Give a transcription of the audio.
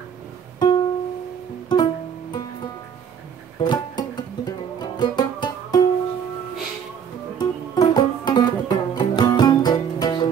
(no speech)